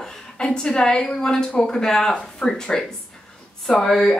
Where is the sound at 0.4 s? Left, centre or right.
Centre.